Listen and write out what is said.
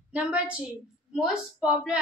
Number 3. Most popular.